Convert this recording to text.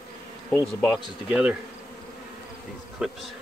Holds the boxes together. These clips.